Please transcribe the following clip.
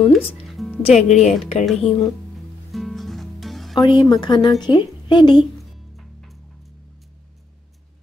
Jaggery add कर रही हूँ और ये मखाना खीर रेडी।